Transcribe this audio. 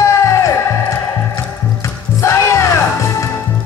そいや。